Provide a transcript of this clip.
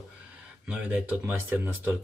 Но, видать, тот мастер настолько